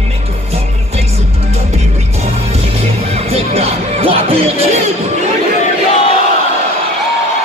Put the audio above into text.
Did not want be a kid.